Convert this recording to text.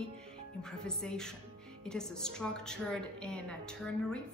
Improvisation. It is structured in a ternary.